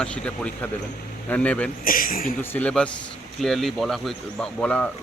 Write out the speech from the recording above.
শিটে পরীক্ষা নেবেন, কিন্তু সিলেবাস ক্লিয়ারলি বলা।